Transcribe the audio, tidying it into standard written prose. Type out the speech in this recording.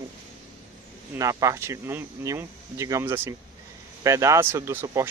Na parte, nenhum, digamos assim, pedaço do suporte.